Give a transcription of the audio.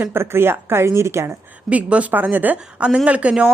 പ്രക്രിയ കഴിഞ്ഞിരിക്കുകയാണ്. Big boss പറഞ്ഞത് നിങ്ങൾക്ക് നോ.